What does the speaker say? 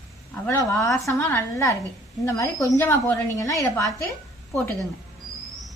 அவ்வளோ வாசமாக நல்லா இருக்குது. இந்த மாதிரி கொஞ்சமாக போடுறீங்கன்னா இதை பார்த்து போட்டுக்கோங்க.